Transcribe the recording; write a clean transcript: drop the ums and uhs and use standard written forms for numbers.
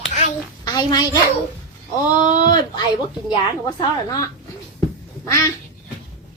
ไอไหมแล้วโอ้ยไอบ่กินยาก็บ่เซาแล้วเนาะ มา